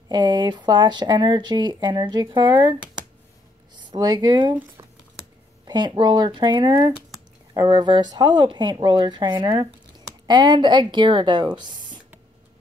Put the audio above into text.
A Flash Energy Energy card, Sliggoo, Paint Roller Trainer, a Reverse Holo Paint Roller Trainer, and a Gyarados.